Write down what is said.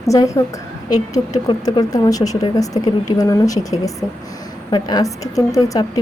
যাই হোক, একটু একটু করতে করতে আমার শ্বশুরের কাছ থেকে রুটি বানানো শিখে গেছে। বাট আজকে কিন্তু এই চাপটি।